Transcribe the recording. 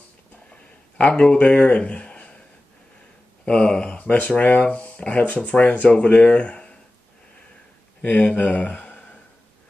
I go there and mess around. I have some friends over there, and